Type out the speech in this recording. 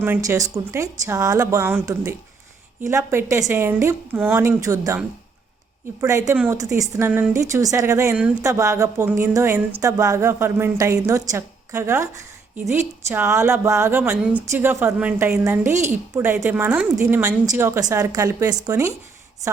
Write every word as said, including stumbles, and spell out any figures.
చేసుకుంటే చాలా బాగుంటుంది. ఇలా పెట్టేసేయండి, మార్నింగ్ చూద్దాం. ఇప్పుడైతే మూత తీస్తున్నానండి. చూసారు కదా ఎంత బాగా పొంగిందో, ఎంత బాగా ఫర్మెంట్ అయిందో. చక్కగా ఇది చాలా బాగా మంచిగా ఫర్మెంట్ అయిందండి. ఇప్పుడైతే మనం దీన్ని మంచిగా ఒకసారి కలిపేసుకొని.